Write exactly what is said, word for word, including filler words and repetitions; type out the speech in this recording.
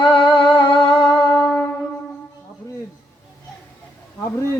Afrin, Afrin.